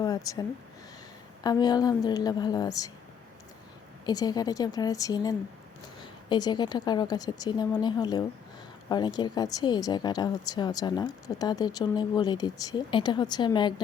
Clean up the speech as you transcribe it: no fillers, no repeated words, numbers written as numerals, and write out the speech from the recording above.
আছেন। আমি আলহামদুলিল্লাহ ভালো আছি। এই জায়গাটা কি আপনারা চিনেন? এই জায়গাটা কারো কাছে চিনে মনে হলেও অনেকের কাছে এই জায়গাটা হচ্ছে অজানা, তো তাদের জন্যই বলে দিচ্ছি। এটা হচ্ছে মেঘনা।